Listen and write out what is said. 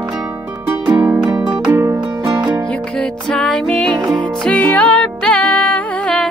You could tie me to your bed.